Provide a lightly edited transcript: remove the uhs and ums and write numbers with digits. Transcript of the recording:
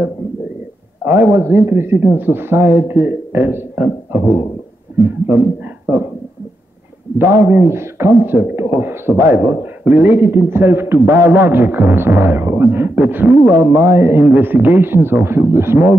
I was interested in society as a whole. Darwin's concept of survival related itself to biological survival. But through my investigations of small